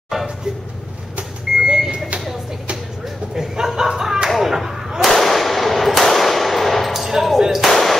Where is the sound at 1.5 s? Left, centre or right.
Centre.